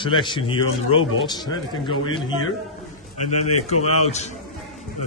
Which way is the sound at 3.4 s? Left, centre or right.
Left.